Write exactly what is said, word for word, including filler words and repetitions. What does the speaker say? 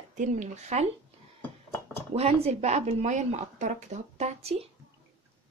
من الخل، وهنزل بقى بالمية المقطره كده اهو بتاعتي.